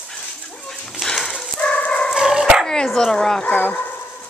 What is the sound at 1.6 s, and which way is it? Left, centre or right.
Dog, left.